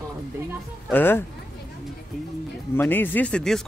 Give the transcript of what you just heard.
Hã? Mas nem existe disco.